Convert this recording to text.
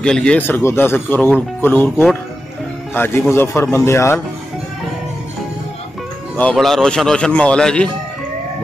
के लिए सरगोधा से कलूर कोट, हाजी मुजफ्फर बंदियाल। और बड़ा रोशन रोशन माहौल है जी।